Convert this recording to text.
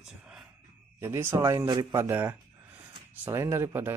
Jadi selain daripada